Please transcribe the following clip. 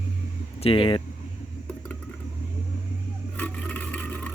7